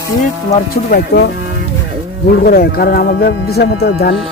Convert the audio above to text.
কি তোমার ছোট ভাই তো ভুল করে, কারণ আমাদের বিষয় মতো ধান।